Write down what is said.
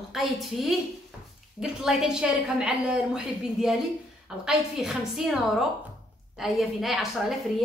لقيت فيه، قلت الله تنشاركها مع المحبين ديالي، لقيت فيه 50 اورو، ها هي فينا 10000 ريال.